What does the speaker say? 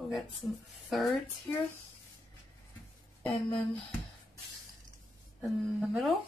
We'll get some thirds here, and then in the middle.